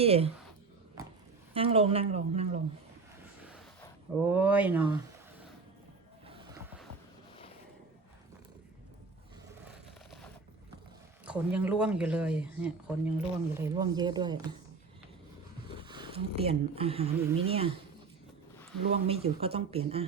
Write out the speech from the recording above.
นั่งลงนั่งลงนั่งลง โอ้ยเนาะ ขนยังร่วงอยู่เลยเนี่ยขนยังร่วงอยู่เลยร่วงเยอะด้วย ต้องเปลี่ยนอาหารอีกไหมเนี่ย ร่วงไม่หยุดก็ต้องเปลี่ยนอา